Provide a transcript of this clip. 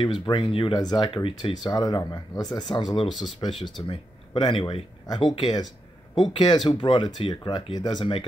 He was bringing you that Zachary tea. So I don't know, man. That sounds a little suspicious to me. But anyway, who cares? Who cares who brought it to you, Cracky? It doesn't make